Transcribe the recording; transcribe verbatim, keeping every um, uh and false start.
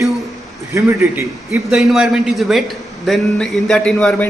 Humidity. If the environment is wet, then in that environment.